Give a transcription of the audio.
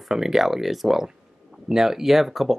from your gallery as well. Now you have a couple